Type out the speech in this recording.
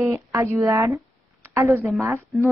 Ayudar a los demás no.